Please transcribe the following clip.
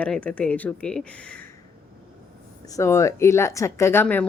అయితే తేజుకి. సో ఇలా చక్కగా మేము.